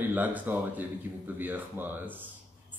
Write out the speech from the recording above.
Die lungs daar wat jy 'n bietjie moet beweeg, maar is.